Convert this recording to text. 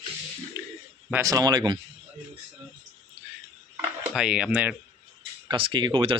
ভাই আসসালামু আলাইকুম। ভাই আপনার কাছে কি কি কবুতর?